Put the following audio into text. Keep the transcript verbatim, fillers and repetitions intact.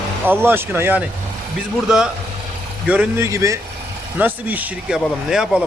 Allah aşkına yani biz burada göründüğü gibi nasıl bir işçilik yapalım, ne yapalım?